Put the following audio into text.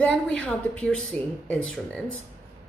Then we have the piercing instruments.